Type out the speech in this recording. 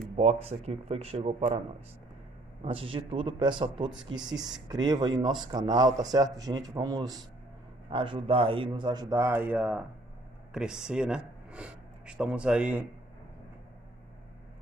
Box aqui o que foi que chegou para nós. Antes de tudo, peço a todos que se inscrevam aí no nosso canal, tá certo, gente? Vamos ajudar aí, nos ajudar aí a crescer, né? Estamos aí.